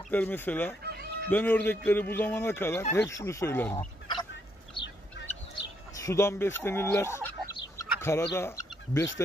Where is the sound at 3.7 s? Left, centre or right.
Centre.